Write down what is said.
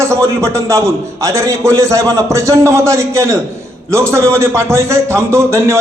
समोरील बटन दाबून आदरणीय कोल्हे साहेबांना प्रचंड मताधिक्यानं लोकसभेमध्ये पाठवायचं आहे. थांबतो, धन्यवाद.